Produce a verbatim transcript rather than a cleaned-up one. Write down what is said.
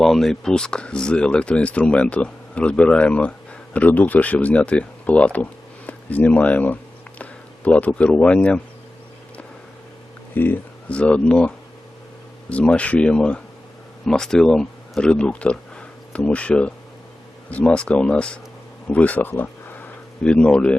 Плавний пуск з електроінструменту. Розбираємо редуктор, щоб зняти плату. Знімаємо плату керування і заодно змащуємо мастилом редуктор, тому що змазка у нас висохла. Відновлюємо.